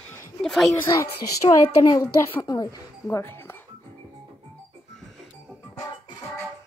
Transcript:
If I use that to destroy it, then it will definitely work.